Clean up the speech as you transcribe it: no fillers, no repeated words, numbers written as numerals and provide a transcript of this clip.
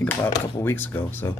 About a couple weeks ago. So.